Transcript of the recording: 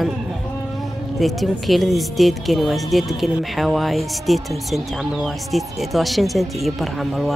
Zaytuun kiiladii 8 geni waa. 8 geni maxaa waaye? 80 senti camal waa, 5 senti iyo bar camal waa.